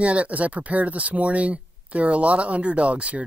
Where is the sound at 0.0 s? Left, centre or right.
Right.